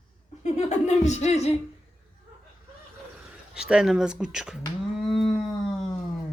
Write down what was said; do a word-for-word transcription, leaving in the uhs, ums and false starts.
Annem pişirecek. Hiç dayanamaz küçük. Hmm.